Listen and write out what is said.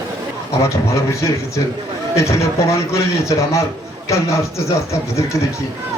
আমাকে ভালোবেসে এসেছেন, এখানে প্রমাণ করে দিয়েছেন। আমার কান্না আসতেছে আস্তে আপনাদেরকে দেখি।